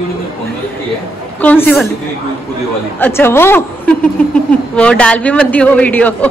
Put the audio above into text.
कौन सी वाली? अच्छा वो डाल भी मत दी वो वीडियो।